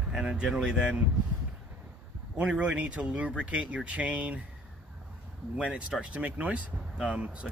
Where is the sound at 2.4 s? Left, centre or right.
Centre.